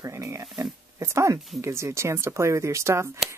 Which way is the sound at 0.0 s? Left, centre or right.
Right.